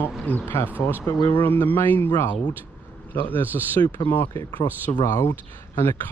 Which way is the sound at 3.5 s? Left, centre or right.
Left.